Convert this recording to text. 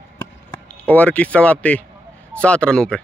Over की समाप्ति 7 रनों पे।